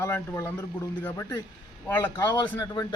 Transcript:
అలాంటి వాళ్ళందరికీ కూడా ఉంది. కాబట్టి వాళ్ళకి కావాల్సినటువంటి.